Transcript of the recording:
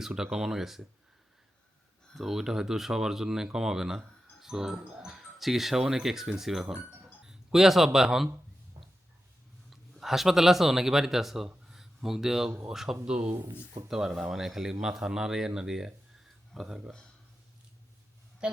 কিছুটা কমানো গেছে। তো ওইটা হয়তো সবার জন্য কমাবে না। সো চিকিৎসাও অনেক এক্সপেন্সিভ এখন। কই আছো আব্বা এখন? হাসপাতালে আছো নাকি বাড়িতে আছো? মুখ দিয়ে শব্দ করতে পারে না, মানে খালি মাথা নাড়িয়ে নাড়িয়ে কথা কয়।